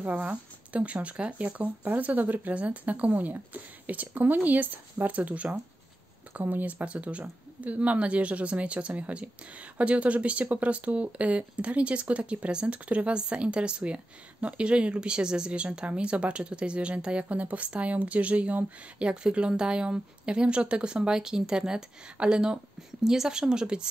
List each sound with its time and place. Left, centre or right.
0.0 s speech: right; by 23.9 s centre